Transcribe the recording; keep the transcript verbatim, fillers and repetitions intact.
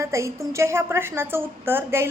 ताई, तुमच्या ह्या प्रश्नाचं उत्तर द्यायला.